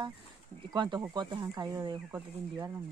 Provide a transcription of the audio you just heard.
¿Cuántos jocotes han caído de jocotes de invierno?